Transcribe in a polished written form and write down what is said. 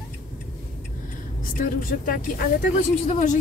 Staruszek taki, ale tak właśnie mi się zdawało, że